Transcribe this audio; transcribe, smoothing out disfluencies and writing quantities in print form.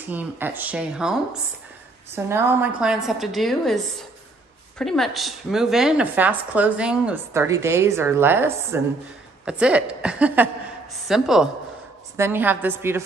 Team at Shea Homes. So now all my clients have to do is pretty much move in, a fast closing, it was 30 days or less, and that's it. Simple. So then you have this beautiful